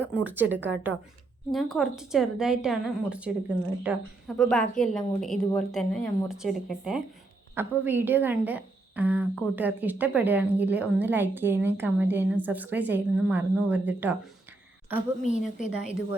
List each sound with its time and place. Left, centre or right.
0.1 s a woman's voice: centre
0.5 s a woman's voice: right
1.5 s a woman's voice: centre
15.2 s a woman's voice: left
15.7 s a woman's voice: centre